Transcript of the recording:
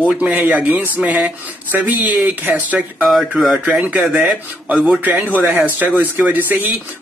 में है या अगेंस्ट में है, सभी ये एक हैशटैग ट्रेंड कर रहे हैं और वो ट्रेंड हो रहा है हैशटैग, और इसकी वजह से ही।